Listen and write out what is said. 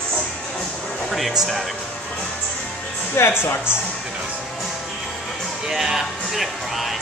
Pretty ecstatic. Yeah, it sucks. It does. Yeah, I'm gonna cry.